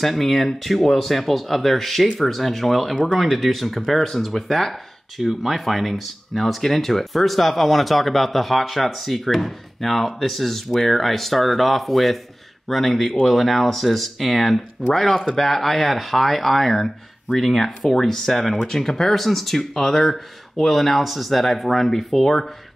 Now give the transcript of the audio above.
Sent me in two oil samples of their Schaeffer's engine oil, and we're going to do some comparisons with that to my findings. Now let's get into it. First off, I want to talk about the Hot Shot Secret. Now, this is where I started off with running the oil analysis, and right off the bat, I had high iron reading at 47, which in comparisons to other oil analysis that I've run before,